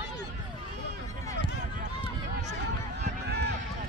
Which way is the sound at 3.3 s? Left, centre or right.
Right.